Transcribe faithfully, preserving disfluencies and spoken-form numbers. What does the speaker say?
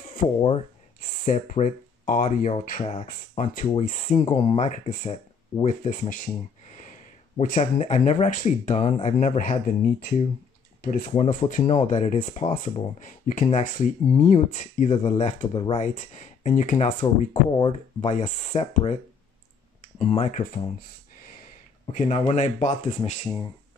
Four separate audio tracks onto a single microcassette with this machine, which I've, I've never actually done. I've never had the need to, but it's wonderful to know that it is possible. You can actually mute either the left or the right, and you can also record via separate microphones. Okay, now when I bought this machine,